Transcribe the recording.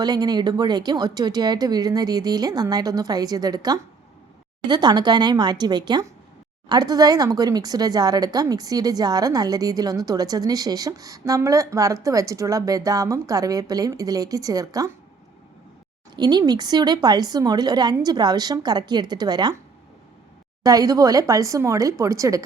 ഇങ്ങനെ ഇടുമ്പോഴേക്കും ഒറ്റ ഒറ്റയായിട്ട് വീഴുന്ന രീതിയിൽ നന്നായിട്ടൊന്ന് ഫ്രൈ ചെയ്തെടുക്കാം. ഇത് തണുക്കാനായി മാറ്റി വയ്ക്കാം. അടുത്തതായി നമുക്കൊരു മിക്സിയുടെ ജാർ എടുക്കാം. മിക്സിയുടെ ജാറ് നല്ല രീതിയിലൊന്ന് തുടച്ചതിന് ശേഷം നമ്മൾ വറുത്ത് വെച്ചിട്ടുള്ള ബദാമും കറിവേപ്പിലയും ഇതിലേക്ക് ചേർക്കാം. ഇനി മിക്സിയുടെ പൾസ് മോഡിൽ ഒരു 5 പ്രാവശ്യം കറക്കിയെടുത്തിട്ട് വരാം. ഇതുപോലെ പൾസ് മോഡിൽ പൊടിച്ചെടുക്കാം.